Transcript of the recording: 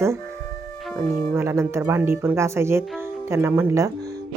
आणि मला नंतर भांडी पण घासायची आहेत. त्यांना म्हणलं.